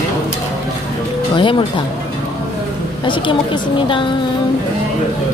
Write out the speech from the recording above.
해물탕. 맛있게 먹겠습니다.